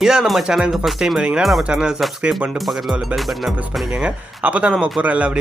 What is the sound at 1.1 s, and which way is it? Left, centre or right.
Speech, centre.